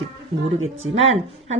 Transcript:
모르겠지만.